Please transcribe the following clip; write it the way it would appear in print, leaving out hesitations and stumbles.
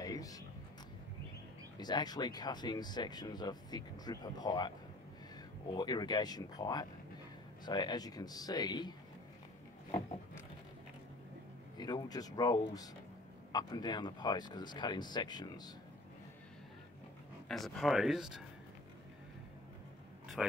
Is actually cutting sections of thick dripper pipe or irrigation pipe. So as you can see, it all just rolls up and down the post because it's cut in sections, as opposed to a